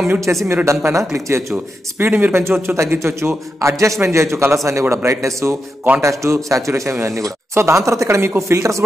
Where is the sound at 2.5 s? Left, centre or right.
Right.